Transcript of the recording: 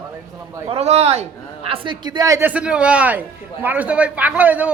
বড় ভাই, আজকে কি দিয়ে আইতেছেন রে ভাই? মানুষ তো ভাই পাগলা হয়ে যাবো।